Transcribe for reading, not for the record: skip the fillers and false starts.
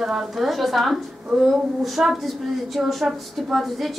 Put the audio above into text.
Cealaltă. Și o să am? 17 ori 740.